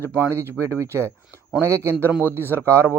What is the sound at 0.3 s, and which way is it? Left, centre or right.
Speech, right.